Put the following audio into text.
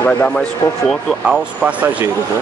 Vai dar mais conforto aos passageiros, né?